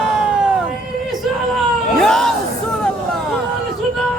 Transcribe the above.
ইয়া রাসূলুল্লাহ।